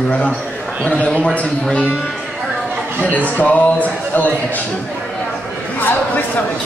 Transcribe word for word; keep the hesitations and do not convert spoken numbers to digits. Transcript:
Right on. We're gonna play one more tune for you. It is called Elephant Shoe. Please tell me.